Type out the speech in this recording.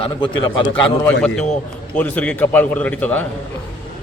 ನನಗೆ ಗೊತ್ತಿಲ್ಲಪ್ಪ ಅದು. ಕಾನೂನುವಾಗಿ ಮತ್ತೆ ನೀವು ಪೊಲೀಸರಿಗೆ ಕಪಾಳ ಹೊಡೆದ್ರೆ ನಡೀತದ?